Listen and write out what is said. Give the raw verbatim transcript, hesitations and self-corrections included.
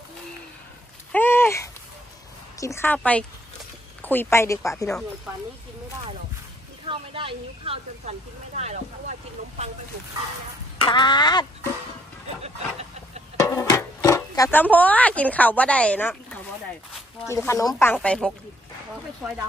เฮ้ย กินข้าวไป คุยไปดีกว่าพี่น้อง เหนื่อยป่านนี้กินไม่ได้หรอกกินข้าวไม่ได้หิวข้าวจนสั่นกินไม่ได้หรอกเพราะว่ากินขนมปังไปหกชิ้นแล้ว ตาด กะซัมโพกินข้าวบ่ได้เนาะ กินข้าวบ่ได้ กินขนมปังไปหก ไปซอยดาว